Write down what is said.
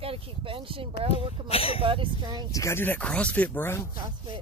Gotta keep benching, bro. Working my upper body strength. You gotta do that CrossFit, bro. CrossFit.